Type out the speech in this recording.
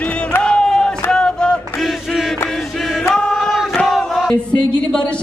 Rojava. Sevgili Barış.